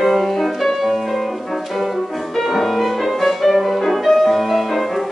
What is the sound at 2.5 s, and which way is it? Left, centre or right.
Music, centre.